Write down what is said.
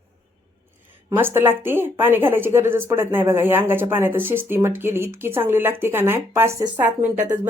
मस्त लागती, पाणी घालायची गरजच पडत नाही बघा. ही अंगाच्या पाण्यात शिजती मटकी, इतकी चांगली लागते का नाही, 5 ते 7 मिनिटातच.